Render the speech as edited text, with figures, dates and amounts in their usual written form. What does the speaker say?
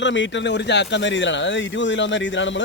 മീറ്ററിന് ഒരു ചാക്ക് എന്ന രീതിയിലാണ്, അതായത് 20 കിലോ എന്ന രീതിയിലാണ് നമ്മൾ.